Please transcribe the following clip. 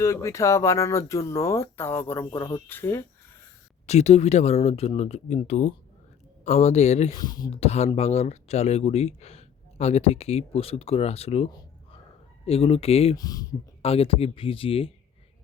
পিঠা বানানোর জন্য তাওয়া গরম করা হচ্ছে। চিতই পিঠা বানানোর জন্য কিন্তু আমাদের ধান ভাঙার চালের গুঁড়ি আগে থেকেই প্রস্তুত করে রাখছিল। এগুলোকে আগে থেকে ভিজিয়ে।